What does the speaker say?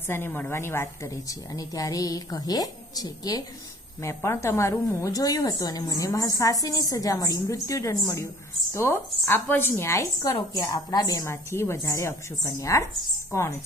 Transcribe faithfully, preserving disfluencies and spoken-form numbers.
બાદશાહને મળવાની વાત કરે છે અને ત્યારે એ કહે છે કે મેં પણ તમારું મોં જોયું હતું અને મને ફાંસીની સજા મળી, મૃત્યુદંડ મળ્યો, તો આપ જ ન્યાય કરો કે આપણા બેમાંથી વધારે અપશુકન્યાળ કોણ?